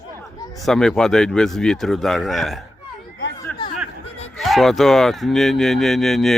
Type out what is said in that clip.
Самі падають без вітру даже. Що тут? Ні-ні-ні-ні-ні.